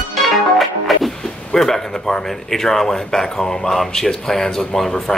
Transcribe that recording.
We're back in the apartment. Adriana went back home. She has plans with one of her friends.